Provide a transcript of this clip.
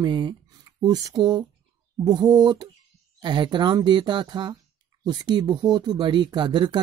में उसको बहुत एहतराम देता था, उसकी बहुत बड़ी कदर।